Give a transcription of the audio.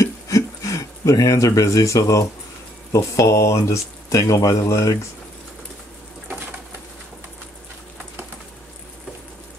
Their hands are busy, so they'll fall and just dangle by their legs.